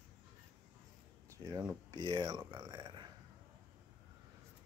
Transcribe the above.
Tirando o pielo, galera.